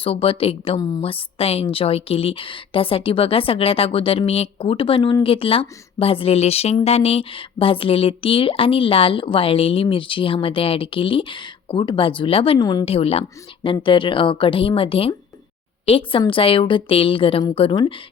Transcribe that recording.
सोबत एकदम मस्त एन्जॉय केली. त्यासाठी बघा, सगळ्यात अगोदर मी एक कूट बनवून घेतला. भाजलेले शेंगदाणे, भाजलेले तीळ आणि लाल वाळलेली मिरची ह्यामध्ये ॲड केली. कूट बाजूला बनवून ठेवला. नंतर कढईमध्ये 1 चमचा एवढं तेल गरम करून.